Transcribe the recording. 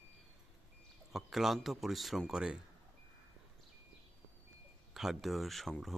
অক্লান্ত পরিশ্রম করে খাদ্য সংগ্রহ।